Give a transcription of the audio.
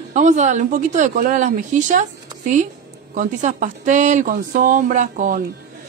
Vamos a darle un poquito de color a las mejillas, ¿sí? Con tizas pastel, con sombras, con...